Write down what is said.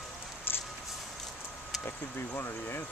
That could be one of the answers.